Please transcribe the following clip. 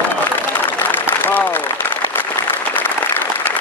Bravo.